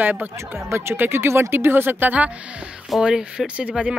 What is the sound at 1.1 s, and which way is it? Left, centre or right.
Speech, right.